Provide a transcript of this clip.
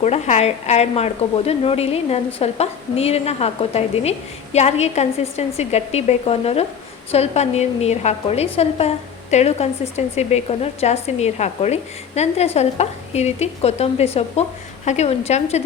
ಕೂಡ ಆ್ಯಡ್ ಮಾಡ್ಕೋಬೋದು. ನೋಡಿಲಿ, ನಾನು ಸ್ವಲ್ಪ ನೀರನ್ನು ಹಾಕೋತಾ ಇದ್ದೀನಿ. ಯಾರಿಗೆ ಕನ್ಸಿಸ್ಟೆನ್ಸಿ ಗಟ್ಟಿ ಬೇಕು ಅನ್ನೋರು ಸ್ವಲ್ಪ ನೀರು ಹಾಕ್ಕೊಳ್ಳಿ, ಸ್ವಲ್ಪ ತೆಳು ಕನ್ಸಿಸ್ಟೆನ್ಸಿ ಬೇಕು ಅನ್ನೋರು ಜಾಸ್ತಿ ನೀರು ಹಾಕ್ಕೊಳ್ಳಿ. ನಂತರ ಸ್ವಲ್ಪ ಈ ರೀತಿ ಕೊತ್ತಂಬರಿ ಸೊಪ್ಪು ಹಾಗೆ ಒಂದು ಚಮಚದ.